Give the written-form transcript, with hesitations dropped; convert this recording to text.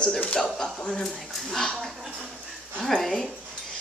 With her belt buckle, and I'm like, fuck, all right.